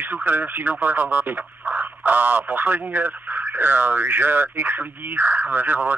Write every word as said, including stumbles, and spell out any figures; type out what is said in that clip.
Přístup, který mi přijde úplně fantastický. A poslední věc, že x lidí mezi.